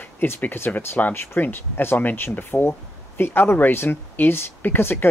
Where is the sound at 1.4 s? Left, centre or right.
Left.